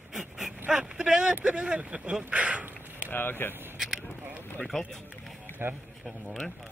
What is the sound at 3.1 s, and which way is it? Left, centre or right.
Speech, left.